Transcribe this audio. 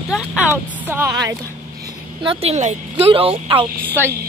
The outside. Nothing like good old outside.